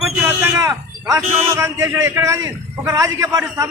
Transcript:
ప్రపంచవ్యాప్తంగా రాష్ట్రంలో కానీ దేశంలో ఎక్కడ కానీ ఒక రాజకీయ పార్టీ.